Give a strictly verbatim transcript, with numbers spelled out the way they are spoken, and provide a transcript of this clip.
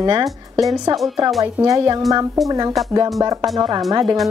Lensa ultrawide-nya yang mampu menangkap gambar panorama dengan